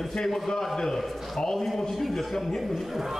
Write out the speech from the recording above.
Let me tell you what God does. All he wants you to do is just come to him when you do.